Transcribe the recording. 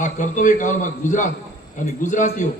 આ કર્તવ્ય કાળમાં ગુજરાત અને ગુજરાતીઓ.